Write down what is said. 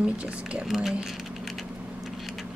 Let me just get my